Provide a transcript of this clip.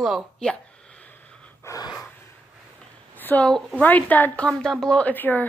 Below, yeah. So write that comment down below if you're